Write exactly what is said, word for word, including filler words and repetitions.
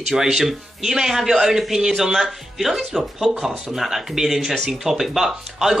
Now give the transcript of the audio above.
Situation. You may have your own opinions on that. If you'd like me to do a podcast on that, that could be an interesting topic. But I